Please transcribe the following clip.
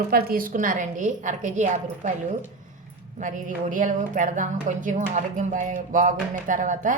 రూపాయలు తీసుకున్నారండి, అర కేజీ 50 రూపాయలు. మరి ఇది వడియాలు పెడదాము, కొంచెం ఆరోగ్యం బాగున్న తర్వాత.